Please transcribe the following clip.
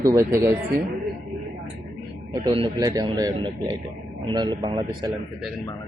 Dubai থেকে আইছি, ওটা অন্য ফ্লাইটে, আমরা অন্য ফ্লাইটে। আমরা হলো বাংলাদেশ এয়ারলাইন্সে। দেখেন বাংলাদেশ।